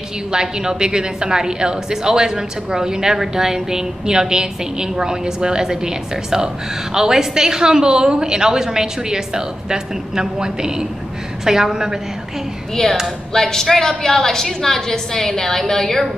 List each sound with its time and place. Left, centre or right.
0.3 s a woman's voice: right
12.8 s a woman's voice: left